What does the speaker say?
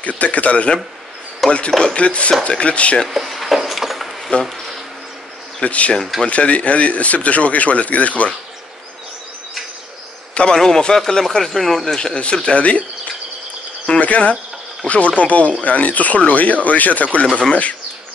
تكت على جنب ولت كلت السبته، كلت ال chaîne، كلت ال chaîne، ولت هذه السبته شوفوا كيفاش ولات، قداش كبرها. طبعا هو ما فاق الا ما خرجت منه السبته هذه من مكانها، وشوفوا ال pompe à eau يعني تدخل له هي وريشاتها كلها ما فماش.